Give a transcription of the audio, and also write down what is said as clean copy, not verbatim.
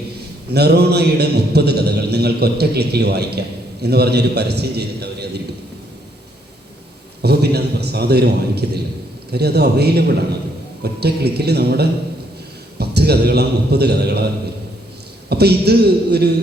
നെറോണയുടെ 30 കഥകൾ നിങ്ങൾക്ക് ഒറ്റ ക്ലിക്കിൽ വായിക്കാം എന്ന് പറഞ്ഞൊരു പരസ്യം ചെയ്തിട്ട് അവർ അതിടും. അപ്പോൾ പിന്നെ അത് പ്രസാധകർ വാങ്ങിക്കത്തില്ല. കാര്യം അത് അവൈലബിളാണ്. അത് ഒറ്റ ക്ലിക്കിൽ നമ്മുടെ 10 കഥകളാ 30 കഥകളാ വരും. അപ്പോൾ ഇത് ഒരു